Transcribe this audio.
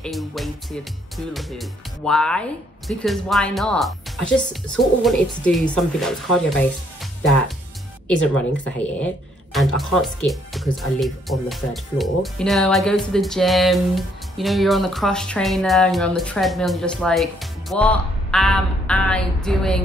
A weighted hula hoop. Why? Because why not? I just sort of wanted to do something that was cardio based that isn't running because I hate it, and I can't skip because I live on the third floor. You know, I go to the gym, you know, you're on the cross trainer and you're on the treadmill and you're just like, what am I doing?